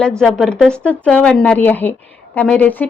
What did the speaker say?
जबरदस्त चव आणणारी आहे. त्यामुळे रेसिपी.